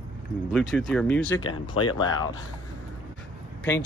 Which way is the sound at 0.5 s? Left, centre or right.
Centre.